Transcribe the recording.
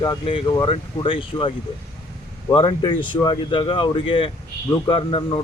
ಈಗಾಗಲೇ ಈಗ ವಾರಂಟ್ ಕೂಡ ಇಶ್ಯೂ ಆಗಿದೆ. ವಾರಂಟ್ ಇಶ್ಯೂ ಆಗಿದ್ದಾಗ ಅವರಿಗೆ ಬ್ಲೂ ಕಾರ್ನರ್.